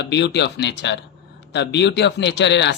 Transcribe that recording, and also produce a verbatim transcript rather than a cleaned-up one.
Beauty of Nature. The Beauty of নেচারের।